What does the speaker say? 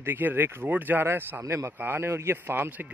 देखिए रिक रोड जा रहा है, सामने मकान है और ये फार्म से।